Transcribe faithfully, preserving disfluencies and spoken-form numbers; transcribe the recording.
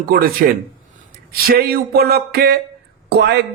করেছেন। সেই উপলক্ষে কয়েক।